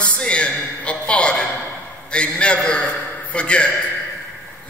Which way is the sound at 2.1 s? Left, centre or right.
Centre.